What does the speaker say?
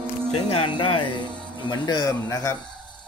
ใช้งานได้เหมือนเดิมนะครับ